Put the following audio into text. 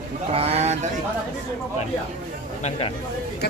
Bukan tadi. Nangka.